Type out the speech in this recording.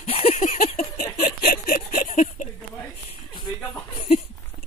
May gabay.